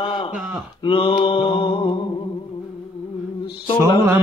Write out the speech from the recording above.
No, solamente.